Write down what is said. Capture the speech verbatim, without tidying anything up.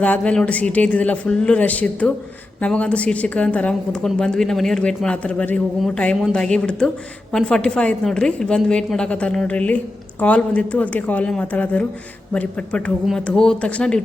ಅದಾದ್ಮೇಲೆ ನೋಡಿರಿ, ಸೀಟೇ ಇದ್ದಿದ್ದಿಲ್ಲ, ಫುಲ್ಲು ರಶ್ ಇತ್ತು. ನಮಗಂತೂ ಸೀಟ್ ಸಿಕ್ಕಂತ ಆರಾಮ್ ಕುಂತ್ಕೊಂಡು ಬಂದ್ವಿ. ನಮ್ಮ ಮನೆಯವ್ರು ವೇಟ್ ಮಾಡತ್ತಾರೆ, ಬರ್ರಿ ಹೋಗುಮು, ಟೈಮ್ ಒಂದು ಆಗೇ ಬಿಡ್ತು. One forty five ಆಯ್ತು ನೋಡ್ರಿ. ಇಲ್ಲಿ ಬಂದು ವೇಟ್ ಮಾಡಾಕತ್ತಾರ ನೋಡ್ರಿ. ಇಲ್ಲಿ ಕಾಲ್ ಬಂದಿತ್ತು, ಅದಕ್ಕೆ ಕಾಲ್ನ ಮಾತಾಡತ್ತಾರು. ಬರ್ರಿ ಪಟ್ ಪಟ್ ಹೋಗು. ಮತ್ತು ಹೋದ ತಕ್ಷಣ ಡ್ಯೂಟಿ.